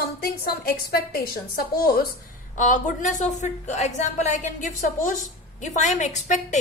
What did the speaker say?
Something, some expectation. Suppose goodness of fit example I can give. Suppose if I am expecting